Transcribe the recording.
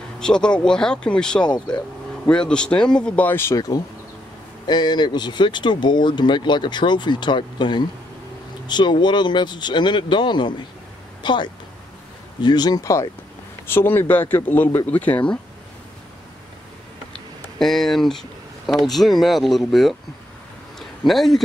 So I thought, well, how can we solve that? We had the stem of a bicycle, and it was affixed to a board to make like a trophy type thing. So what other methods? And then it dawned on me, pipe, using pipe. So let me back up a little bit with the camera, and I'll zoom out a little bit. Now you can